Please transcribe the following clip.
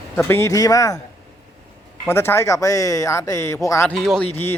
สปริง ET มา มันจะใช้กับไอ้อาร์ไอ้พวก RT พวก ET.